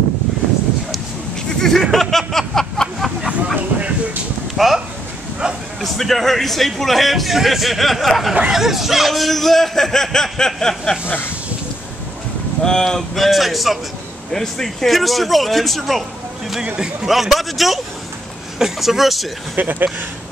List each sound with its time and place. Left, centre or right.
1.6 s a sound: centre
3.2 s a sound: right
3.5 s vehicle: right
4.6 s speech: centre
5.8 s a man's voice: centre
12.6 s a man's voice: centre
14.3 s a man's voice: centre
16.6 s speech: centre
17.1 s a man's voice: centre
19.5 s speech: right